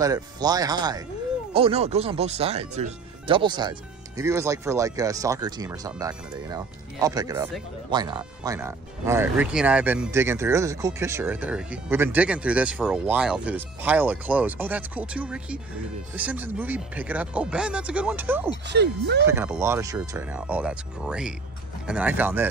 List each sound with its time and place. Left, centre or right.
0.0 s speech: centre
18.7 s speech: right
19.2 s speech: centre